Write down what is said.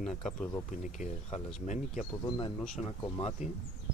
Κάπου εδώ που είναι και χαλασμένη, και από εδώ να ενώσω ένα κομμάτι.